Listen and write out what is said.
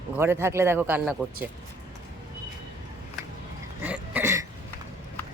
ঘরে থাকলে দেখো কান্না করছে।